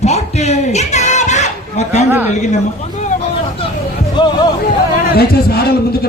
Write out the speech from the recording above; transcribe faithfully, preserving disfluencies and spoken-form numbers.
Party. మా candle వెలిగిందమ్మా. దయచేసి ఆడలు ముందుకు.